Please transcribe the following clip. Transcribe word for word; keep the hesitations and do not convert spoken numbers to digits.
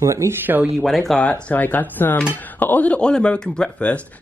Let me show you what I got. So I got some, I ordered an all-American breakfast.